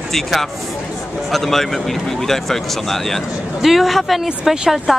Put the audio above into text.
Decaf, at the moment, we don't focus on that yet. Do you have any special